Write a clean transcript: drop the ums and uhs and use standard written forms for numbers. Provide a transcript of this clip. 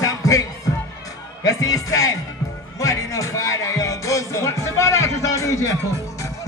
And Prince. You see his style? Mad enough, father, yo, goes up. What's the bad artist on DJ for?